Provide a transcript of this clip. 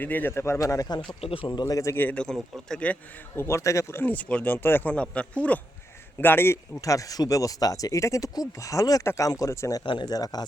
দিয়ে যেতে পারবেন। আর এখানে সব থেকে সুন্দর লেগেছে কি, এই দেখুন উপর থেকে পুরো নিচ পর্যন্ত এখন আপনার পুরো গাড়ি উঠার সুব্যবস্থা আছে। এটা কিন্তু খুব ভালো একটা কাম করেছেন এখানে যারা কাজ।